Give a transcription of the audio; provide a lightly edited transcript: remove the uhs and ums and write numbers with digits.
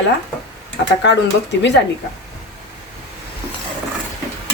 आता काढून बघते मी झाली का.